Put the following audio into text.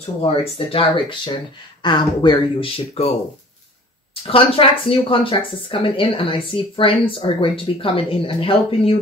Towards the direction where you should go. Contracts, new contracts is coming in, and I see friends are going to be coming in and helping you.